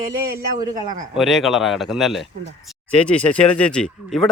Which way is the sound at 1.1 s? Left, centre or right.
Centre.